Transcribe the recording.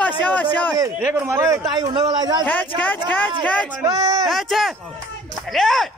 शाबाश शाबाश। एक और मारे। टाई होने वाला है। Catch catch catch catch catch.